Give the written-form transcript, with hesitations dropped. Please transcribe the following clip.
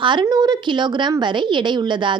600 kilogram வரை எடையுள்ளதாக.